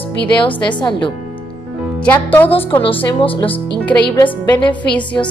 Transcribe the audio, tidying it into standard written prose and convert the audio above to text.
Videos de salud. Ya todos conocemos los increíbles beneficios.